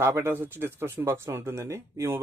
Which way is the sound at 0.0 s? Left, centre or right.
Centre.